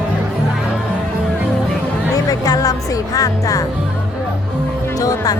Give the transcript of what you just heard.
นี่เป็นการรำสี่ภาคจ้ะ โชว์ต่าง